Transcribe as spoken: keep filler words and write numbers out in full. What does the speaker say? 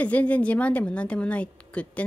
全然自慢でも何でもないくって。